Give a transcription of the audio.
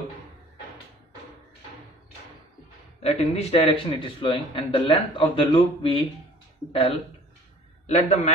Let in this direction it is flowing, and the length of the loop be L. Let the